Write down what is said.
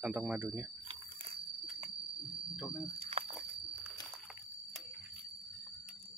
Kantong madunya.